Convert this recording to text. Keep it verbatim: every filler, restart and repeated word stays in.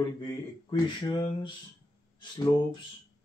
Will be equations, slopes,